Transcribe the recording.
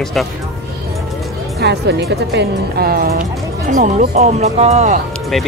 Stuff. ค่ะส่วนนี้ก็จะเป็นขนมลูกอมแล้วก็ Baby.